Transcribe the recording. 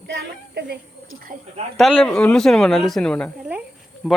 তাহলে লুচি নেবো না, লুচি নেবো না। তাহলে?